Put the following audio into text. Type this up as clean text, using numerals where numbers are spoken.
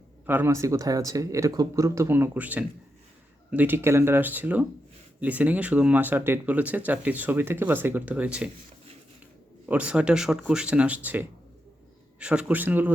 Pharmacy কোথায় আছে, এটা খুব গুরুত্বপূর্ণ কোশ্চেন। দুইটি ক্যালেন্ডার আসছিল লিসেনিংয়ে, শুধু মাস আর ডেট বলেছে, চারটি ছবি থেকে বাছাই করতে হয়েছে। ওর ছয়টা শর্ট কোশ্চেন আসছে। শর্ট কোশ্চেনগুলো।